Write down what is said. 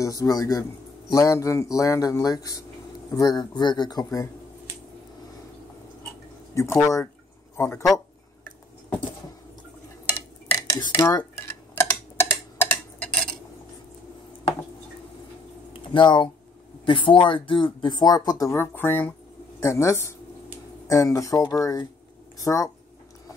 Is really good. Land and Lakes, very, very good company. You pour it on the cup. You stir it. Now, before I put the whipped cream in this and the strawberry syrup,